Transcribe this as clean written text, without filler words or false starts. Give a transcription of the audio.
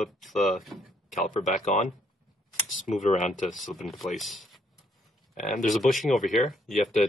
Flip the caliper back on. Just move it around to slip it into place. And there's a bushing over here. You have to